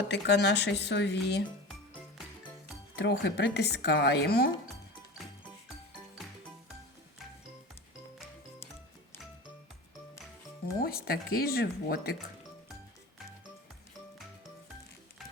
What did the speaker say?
Животика нашій сові. Трохи притискаємо. Ось такий животик.